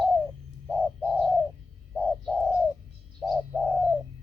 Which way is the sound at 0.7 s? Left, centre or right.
Centre.